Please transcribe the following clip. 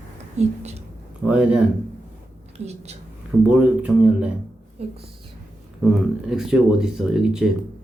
2차. Y에 대한 2차. 그럼 뭘 정리할래? X. 그러면 x제곱 어디 있어? 여기 있지?